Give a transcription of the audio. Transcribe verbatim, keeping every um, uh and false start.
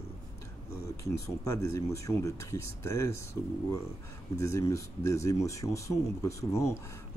euh, qui ne sont pas des émotions de tristesse ou, euh, ou des, émo- des émotions sombres. Souvent,